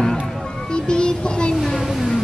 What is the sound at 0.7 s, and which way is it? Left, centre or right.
Child singing, left.